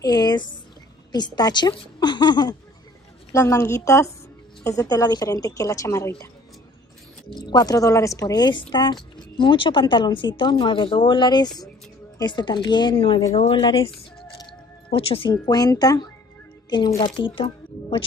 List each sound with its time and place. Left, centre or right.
0.0 s a sound: centre
1.1 s a woman's voice: centre
7.4 s a woman's voice: centre